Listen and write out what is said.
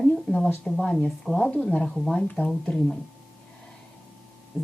Налаштування складу нарахувань та утримань.